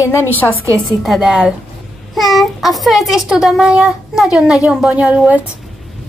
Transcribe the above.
Nem is azt készíted el. A főzés tudománya nagyon-nagyon bonyolult.